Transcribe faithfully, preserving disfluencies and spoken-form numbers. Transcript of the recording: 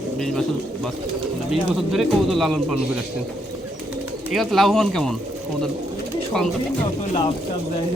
বিশ বছর বাস- বিশ বছর ধরে কবুতর লালন পালন করে আসছেন। এগুলো তো লাভবান কেমন কবুতর পালন করতে? অত লাভ টাভ দেয়।